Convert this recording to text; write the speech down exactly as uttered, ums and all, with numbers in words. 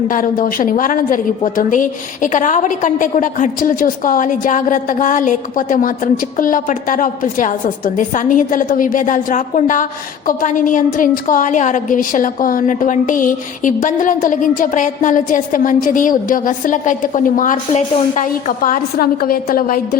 ఉంటారు. దోష నివారణ జరిగిపోతుంది. ఇక రాబడి కంటే కూడా ఖర్చులు చూసుకోవాలి జాగ్రత్తగా, లేకపోతే మాత్రం చిక్కుల్లో పడతారు, అప్పులు చేయాల్సి వస్తుంది. సన్నిహితులతో విభేదాలు రాకుండా కోపాన్ని నియంత్రించుకోవాలి. ఆరోగ్య విషయంలో ఉన్నటువంటి ఇబ్బందులను తొలగించే ప్రయత్నాలు చేస్తే మంచిది. ఉద్యోగస్తులకైతే కొన్ని మార్పులు అయితే ఉంటాయి. ఇక పారిశ్రామికవేత్తలు, వైద్యులు.